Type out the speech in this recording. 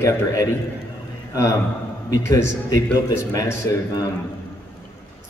After Eddie, because they built this massive.